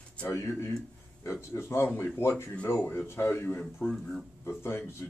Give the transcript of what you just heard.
Now it's not only what you know, it's how you improve the things that